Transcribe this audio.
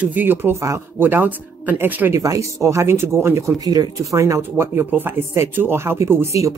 To view your profile without an extra device or having to go on your computer to find out what your profile is set to or how people will see your